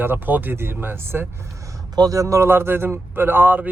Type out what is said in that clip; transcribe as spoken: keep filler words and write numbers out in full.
Ya da Podye diyeyim ben size. Podye'nin oralarda dedim böyle ağır bir